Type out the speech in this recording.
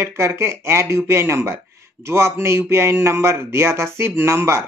करके add UPI number, जो आपने यूपीआई नंबर दिया था सिर्फ नंबर।